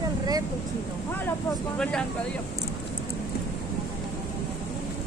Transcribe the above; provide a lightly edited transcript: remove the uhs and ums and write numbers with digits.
El reto, chino. Hola, papá.